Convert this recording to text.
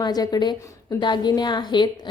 माझ्याकडे दागिने आहेत.